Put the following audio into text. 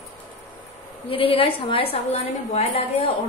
ये देखिए गाइस, हमारे साबूदाने में बॉयल आ गया और।